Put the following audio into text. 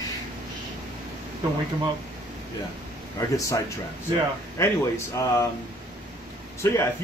Don't wake him up. Yeah, I get sidetracked. So. Yeah. Anyways, so yeah, if